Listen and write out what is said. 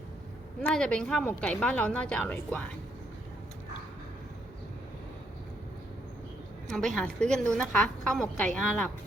น่าจะเป็นข้าวหมกไก่บ้านเราน่าจะอร่อยกว่า ลองไปหาซื้อกันดูนะคะ ข้าวหมกไก่อาหรับ